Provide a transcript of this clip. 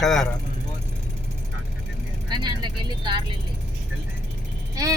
కదారా? కానీ అందులోకి వెళ్ళి కార్లు వెళ్ళి.